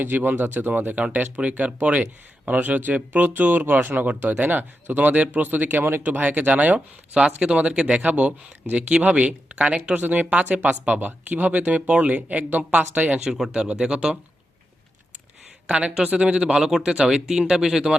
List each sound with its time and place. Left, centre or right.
0.0 s speech: right
6.1 s speech: right
13.3 s speech: centre
15.6 s speech: centre